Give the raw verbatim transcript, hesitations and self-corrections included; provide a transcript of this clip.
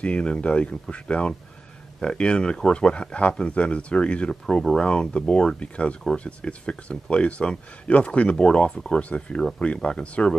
And uh, you can push it down uh, in, and of course what ha happens then is it's very easy to probe around the board because of course it's, it's fixed in place. Um, you'll have to clean the board off, of course, if you're uh, putting it back in service.